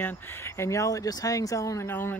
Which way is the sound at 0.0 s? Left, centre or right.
Left.